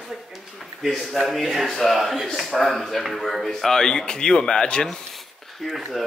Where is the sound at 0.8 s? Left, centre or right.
Centre; by 4.8 s left.